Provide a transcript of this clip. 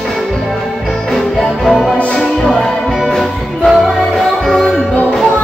有人无我心愿，无爱无恨无。